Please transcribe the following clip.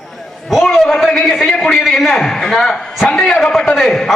பூலோகத்தை நீங்க செய்யக்கூடியது என்ன? என்ன? சண்டையாகப்பட்டது.